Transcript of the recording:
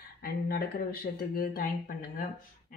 And நடக்கிற விஷயத்துக்கு thank பண்ணுங்கள்.